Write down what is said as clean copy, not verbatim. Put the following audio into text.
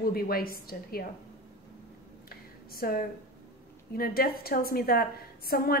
will be wasted here. So, you know, death tells me that someone